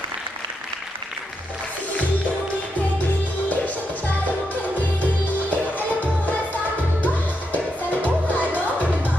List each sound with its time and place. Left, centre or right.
5.5 s music: left